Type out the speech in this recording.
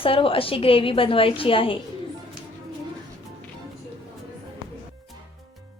अशी ग्रेव्ही बनवायची आहे.